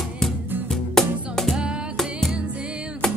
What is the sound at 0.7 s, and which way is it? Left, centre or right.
Music, centre.